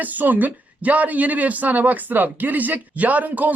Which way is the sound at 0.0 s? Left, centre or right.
Right.